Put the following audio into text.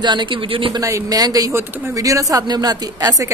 जाने की वीडियो नहीं बनाई, मैं गई होती तो मैं वीडियो ना साथ में बनाती, ऐसे।